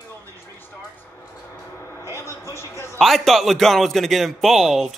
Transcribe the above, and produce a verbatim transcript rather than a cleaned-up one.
I thought Logano was going to get involved.